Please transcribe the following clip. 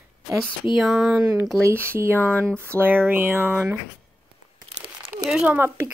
Espeon, Glaceon, Flareon. Here's all my